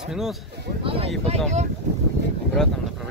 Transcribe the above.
Минут и потом в обратном направлении.